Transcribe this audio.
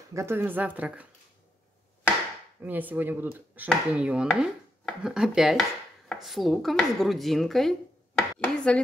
Готовим завтрак. У меня сегодня будут шампиньоны. Опять с луком, с грудинкой и залитый.